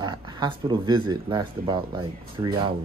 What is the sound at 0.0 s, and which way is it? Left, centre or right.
Speech, centre.